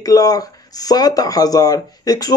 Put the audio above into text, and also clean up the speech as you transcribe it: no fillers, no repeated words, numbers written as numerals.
1,07,100।